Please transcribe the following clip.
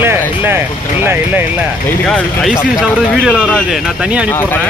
இல்ல இல்ல இல்ல இல்ல. ஐஸ்கிரீம் சாப்பிடுறது வீடியோல வராது, நான் தனியா அனுப்பிடுறேன்.